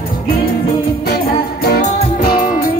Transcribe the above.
Guilty feet have got no.